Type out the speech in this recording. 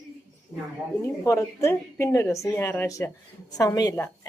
ഇനി പുറത്ത് പിന്നെ ഒരു ദിവസം ഞായറാഴ്ച സമയമില്ല.